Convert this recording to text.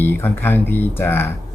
ค่อนข้างที่จะ